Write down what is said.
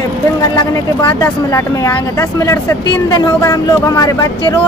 Finger लगने के बाद 10 मिनट में आएंगे। 10 मिनट से 3 दिन हो गए हम लोग, हमारे बच्चे रो।